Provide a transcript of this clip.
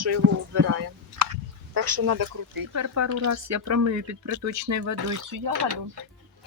Що його убираємо. Так що треба крутити. Тепер пару раз я промию під проточною водою цю ягоду.